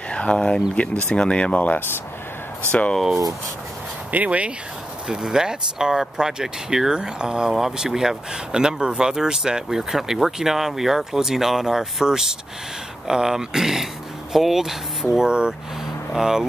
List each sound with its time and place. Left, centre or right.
0.1 s speech: left
4.1 s speech: right
5.0 s speech: centre
15.0 s speech: centre